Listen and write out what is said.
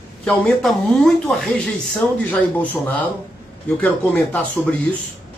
Que aumenta muito a rejeição de Jair Bolsonaro. Eu quero comentar sobre isso.